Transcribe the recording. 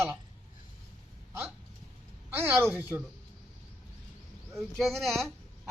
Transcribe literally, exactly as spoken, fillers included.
అని ఆలోచించాడు. చేయగానే.